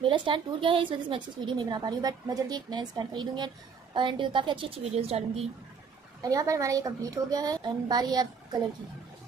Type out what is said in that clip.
मेरा स्टैंड टूट गया है, इस वजह से मैं अच्छी से वीडियो नहीं बना पा रही हूँ, बट मैं जल्दी एक नया स्टैंड खरीदूंगी एंड काफ़ी अच्छी अच्छी वीडियोज़ डालूंगी। एंड यहाँ पर हमारा ये कंप्लीट हो गया है। एंड बारी है अब कलर की।